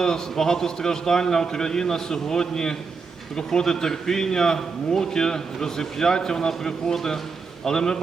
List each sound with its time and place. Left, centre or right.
0.0 s a man's voice: centre